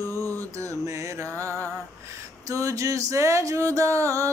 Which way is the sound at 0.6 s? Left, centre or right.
Right.